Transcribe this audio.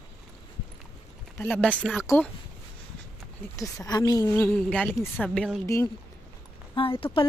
Palabas na ako dito sa aming galing sa building. Ah, ito pala.